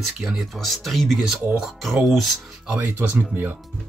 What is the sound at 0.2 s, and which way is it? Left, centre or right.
Speech, centre.